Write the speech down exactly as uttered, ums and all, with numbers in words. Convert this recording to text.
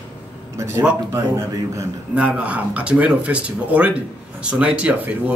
Ba D J Dubai n'abe Uganda. N'aba- kati mweno festival already, so night yaffe eriwo.